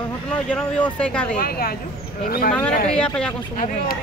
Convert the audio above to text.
Yo no vivo cerca de ella. Mi hermano era que vivía para allá con su mujer.